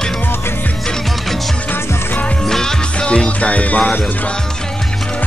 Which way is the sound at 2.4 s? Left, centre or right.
Centre.